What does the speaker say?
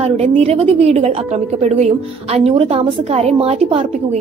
നിരവധി വീടുകൾ ആക്രമിക്കപ്പെടുകയും 500 താമസക്കാരെ മാറ്റിപ്പാർപ്പിക്കുകയും.